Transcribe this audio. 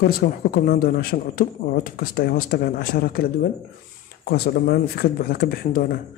Koorskan wuxuu ka koobnaan doonaa shan cutub oo cutub kasta ay hoos tagaan casharo kala duwan, kuwaasoo dhammaan fikrad buuxda ka bixin doona.